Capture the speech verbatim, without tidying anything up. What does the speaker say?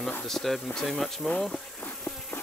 Not disturb them too much more.